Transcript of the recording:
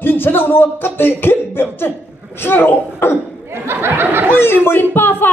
Thin che deuh nua ka teh khin ber che. Hre rawh. Ui mai. In pa fa.